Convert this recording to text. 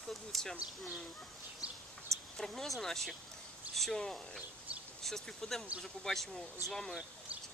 Складуться прогнози наші, що співпаде, ми вже побачимо з вами.